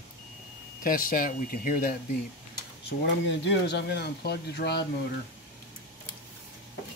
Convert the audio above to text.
Test that, we can hear that beep. So what I'm going to do is I'm going to unplug the drive motor.